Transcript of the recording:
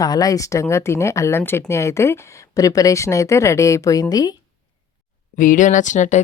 చాలా ఇష్టంగా తినే అల్లం చట్నీ అయితే ప్రిపరేషన్ అయితే రెడీ అయిపోయింది. వీడియో నచ్చినట్టయితే.